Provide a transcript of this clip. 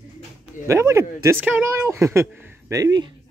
They have like a discount aisle? Maybe?